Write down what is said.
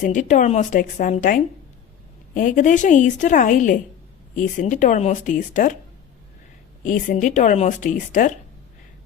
Isn't it almost exam time? ഏകദേശം Easter ആയില്ലേ? Isn't it almost Easter? Isn't it almost Easter?